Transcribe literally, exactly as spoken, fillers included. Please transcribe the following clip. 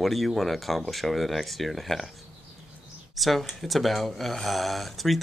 What do you want to accomplish over the next year and a half? So it's about uh, three.